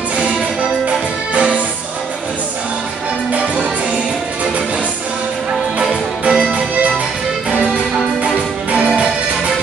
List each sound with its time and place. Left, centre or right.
0.2 s music: right
3.3 s music: right
5.8 s music: right